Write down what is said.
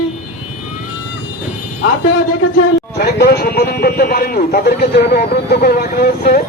আপনারা দেখেছেন সঠিকভাবে সম্পাদন করতে পারেনি, তাদেরকে যেভাবে অবরুদ্ধ করে রাখা হয়েছে।